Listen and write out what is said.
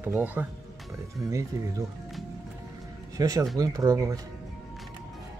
Плохо, поэтому имейте в виду. Все, сейчас будем пробовать.